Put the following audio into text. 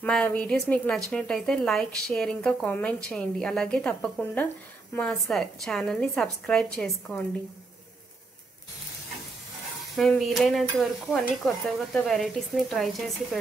మా వీడియోస్ మీకు నచ్చినట్టయితే లైక్, షేర్ ఇంకా కామెంట్ చేయండి. అలాగే తప్పకుండా మా ఛానల్ని సబ్స్క్రైబ్ చేసుకోండి. మేము వీలైనంత వరకు అన్ని కొత్త కొత్త వెరైటీస్ని ట్రై చేసి.